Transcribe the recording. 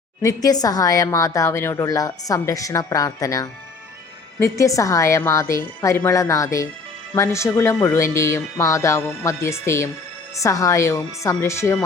നിത്യസഹായ മാതാവിനോടുള്ള സംരക്ഷണ പ്രാർത്ഥന. നിത്യസഹായ മാതേ, പരിമളനാഥേ, മനുഷ്യകുലം മുഴുവന്റെയും മാതാവും മധ്യസ്ഥയും സഹായവും സംരക്ഷയുമായ.